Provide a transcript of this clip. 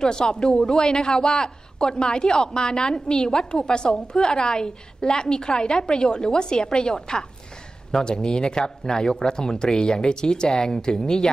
ตรวจสอบดูด้วยนะคะว่ากฎหมายที่ออกมานั้นมีวัตถุประสงค์เพื่ออะไร และมีใครได้ประโยชน์หรือว่าเสียประโยชน์ค่ะ นอกจากนี้นะครับนายกรัฐมนตรียังได้ชี้แจงถึงนิยาม